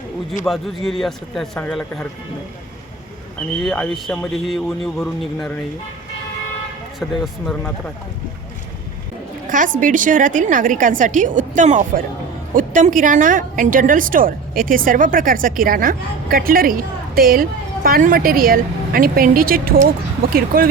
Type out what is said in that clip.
उजवी बाजूच गेली असं त्या सांगायला काही हरकत नाही आणि ही आयुष्यामध्ये ही उणीव भरून निघणार नाही आहे, सदैव स्मरणात राहते. खास बीड शहरातील नागरिकांसाठी उत्तम ऑफर. उत्तम किराणा and general store येथे सर्व प्रकारचा किराणा, कटलरी, तेल, पान मटेरियल आणि पेंडीचे ठोक व किरकोळ.